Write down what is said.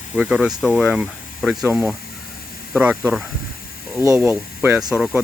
Використовуємо при цьому трактор Lovol P41.